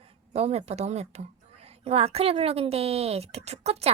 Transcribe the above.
너무 예뻐, 너무 예뻐. 이거 아크릴 블럭인데 이렇게 두껍지